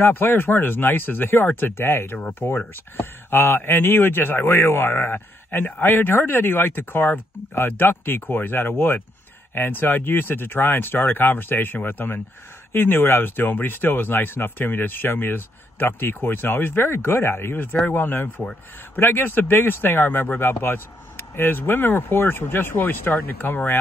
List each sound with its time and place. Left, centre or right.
0.0 s speech: left